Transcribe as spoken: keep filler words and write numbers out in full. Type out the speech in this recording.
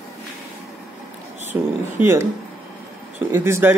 So here, so this direction.